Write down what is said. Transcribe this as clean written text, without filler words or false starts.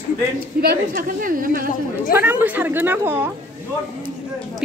बिबारखौ सारखागोन ना माला सारगोन? आंबो सारगोन आख'।